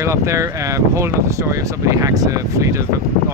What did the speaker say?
Up there, a whole another story if somebody hacks a fleet of